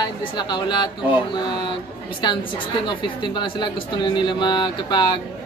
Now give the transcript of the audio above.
Hindi sila kaulat kung biskan 16 o 15 pa lang sila, gusto na nila magkapag.